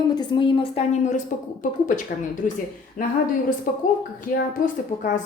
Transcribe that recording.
З моїми останніми покупочками, друзі. Нагадую, в розпаковках я просто показую.